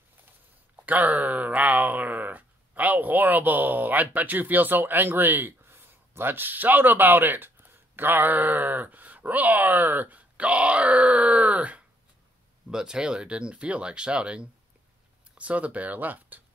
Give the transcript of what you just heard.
Grrr, rawr. How horrible! I bet you feel so angry. Let's shout about it. Grrr, roar, grrr. But Taylor didn't feel like shouting, so the bear left.